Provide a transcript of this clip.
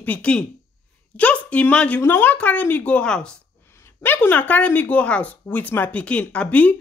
Pikin. Just imagine, una wan carry me go house. Make una carry me go house with my pikin, abi?